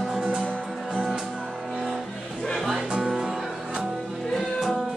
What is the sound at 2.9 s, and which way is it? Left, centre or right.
Music, right.